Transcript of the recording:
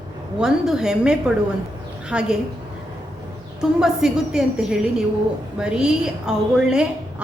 ಒಂದು ಹೆಮ್ಮೆ ಪಡುವಂಥ ಹಾಗೆ ತುಂಬ ಸಿಗುತ್ತೆ ಅಂತ ಹೇಳಿ ನೀವು ಬರೀ ಅವುಗಳನ್ನೇ.